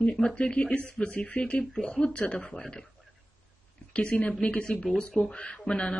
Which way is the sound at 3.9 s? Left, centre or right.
Left.